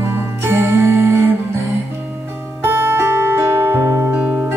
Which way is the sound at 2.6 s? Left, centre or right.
Right.